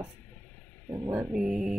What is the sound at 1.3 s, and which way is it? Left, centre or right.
Speech, centre.